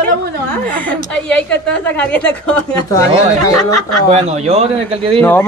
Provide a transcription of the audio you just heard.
Solo uno, ¿ah? Ay, ay, que todos están abiertos con. Todavía le cayó el otro. Bueno, yo desde que el día dije. No,